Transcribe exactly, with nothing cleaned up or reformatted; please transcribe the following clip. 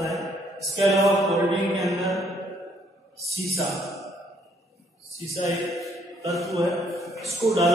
है। इसके अलावा कोल्ड ड्रिंक के अंदर सीसा, सीसा एक तत्व है, इसको डाला।